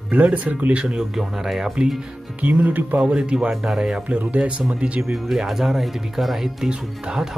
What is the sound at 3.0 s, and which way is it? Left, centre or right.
Speech, right.